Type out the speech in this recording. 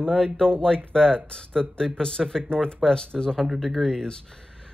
I don't like that the Pacific Northwest is 100 degrees.